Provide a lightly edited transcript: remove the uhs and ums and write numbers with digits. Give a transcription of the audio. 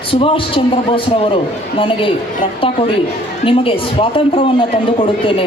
ಸುಭಾಷ್ ಚಂದ್ರ ಬೋಸ್ರವರು ನನಗೆ ರಕ್ತ ಕೊಡಿ, ನಿಮಗೆ ಸ್ವಾತಂತ್ರ್ಯವನ್ನು ತಂದುಕೊಡುತ್ತೇನೆ.